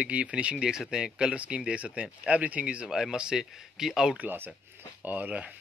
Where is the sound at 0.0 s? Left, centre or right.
Right.